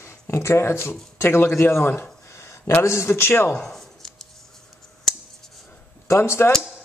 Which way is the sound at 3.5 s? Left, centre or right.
Centre.